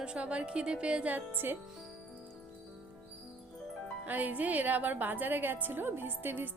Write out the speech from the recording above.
সবার খিদে পেয়ে যাচ্ছে। আর এই যে এরা আবার বাজারে গেছিল, ভিজতে ভিজতে।